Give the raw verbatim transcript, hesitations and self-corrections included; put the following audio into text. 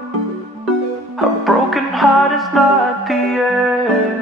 A broken heart is not the end.